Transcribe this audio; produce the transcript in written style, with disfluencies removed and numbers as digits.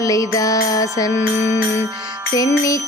தாசன் சென்னி.